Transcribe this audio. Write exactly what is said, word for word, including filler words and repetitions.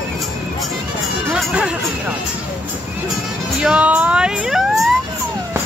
Jaj!